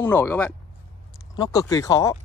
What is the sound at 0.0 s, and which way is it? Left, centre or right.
Speech, centre.